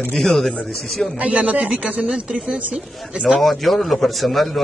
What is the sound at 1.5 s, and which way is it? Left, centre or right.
Speech, centre.